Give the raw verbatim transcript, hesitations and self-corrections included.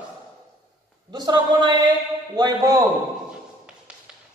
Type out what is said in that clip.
दुसरा कोण आहे? वैभव.